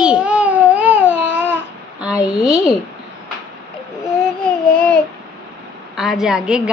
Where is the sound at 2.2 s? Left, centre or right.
Centre.